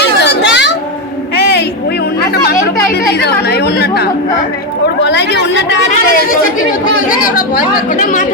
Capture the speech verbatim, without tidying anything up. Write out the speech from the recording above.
এই ওই ওড়নাটা মাথার উপর দিয়ে দিয়ে দাও না, এই ওড়নাটা ওর গলায় যে ওড়নাটা আছে ওটা মাথার।